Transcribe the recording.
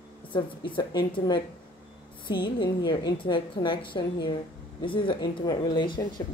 It's an intimate feeling here, intimate connection here. This is an intimate relationship.